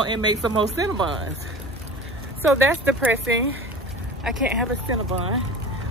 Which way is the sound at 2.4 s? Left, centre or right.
Centre.